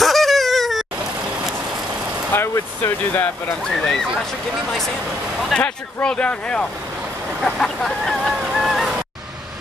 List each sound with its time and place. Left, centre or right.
0.0 s a sound: centre
2.3 s speech: left
3.6 s speech: centre
5.5 s speech: centre
7.4 s honk: centre